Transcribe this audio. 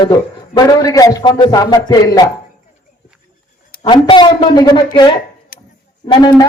ಬಡವರಿಗೆ ಅಷ್ಟೊಂದು ಸಾಮರ್ಥ್ಯ ಇಲ್ಲ. ಅಂತ ಒಂದು ನಿಗಮಕ್ಕೆ ನನ್ನನ್ನ.